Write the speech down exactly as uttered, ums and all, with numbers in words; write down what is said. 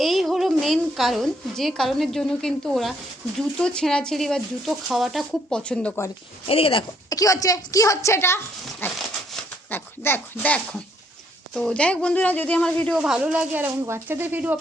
এই হলো মেন কারণ, যে কারণের জন্য কিন্তু ওরা জুতো ছেঁড়াছিঁড়ি বা জুতো খাওয়াটা খুব পছন্দ করে। এদিকে দেখো কি হচ্ছে, কি হচ্ছে এটা, দেখো দেখো দেখো দেখো। তো যাই হোক বন্ধুরা, যদি আমার ভিডিও ভালো লাগে আর এবং বাচ্চাদের ভিডিও।